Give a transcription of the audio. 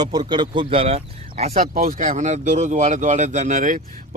सोलापूरकडे खूप झाला. असाच पाऊस काय होणार, दररोज वाढत वाढत जाणार आहे.